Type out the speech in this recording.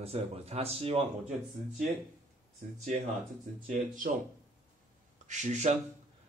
色的果实，他希望我就直接哈，就直接种10升。